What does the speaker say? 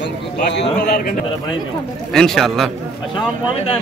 باقی 2000 گھنٹے بݨائی پیوں۔ انشاءاللہ۔ شام کوں۔